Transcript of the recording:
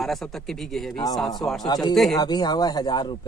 1200 तक के भी गए हे अभी, हाँ, 700, 800 चलते हैं। अभी हवा 1000 रुपये।